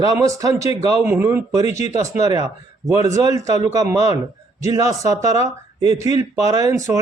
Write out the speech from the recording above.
ग्रामस्थांचे गाव म्हणून परिचित असणाऱ्या वडजल, तालुका माण, जिल्हा सातारा येथील पारायण सोहळ्यात.